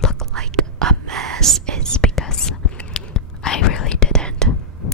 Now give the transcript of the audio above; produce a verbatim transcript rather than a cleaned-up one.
Look like a mess is because I really didn't.